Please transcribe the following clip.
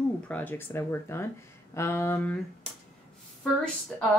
Projects that I worked on. First up,